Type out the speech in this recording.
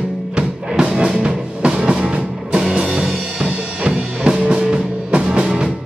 (no speech)